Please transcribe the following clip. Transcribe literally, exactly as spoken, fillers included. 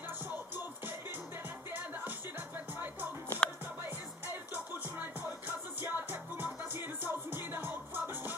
Schaut nur aufs Geld, während der Rest der Erde absteht, als wär zweitausendzwölf. Dabei ist elf doch wohl schon ein voll krasses Jahr. Tepco macht, dass jedes Haus und jede Hautfarbe strahlt.